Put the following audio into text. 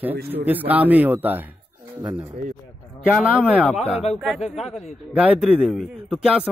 इस काम ही होता है। धन्यवाद। क्या नाम है आपका? गायत्री देवी। तो क्या?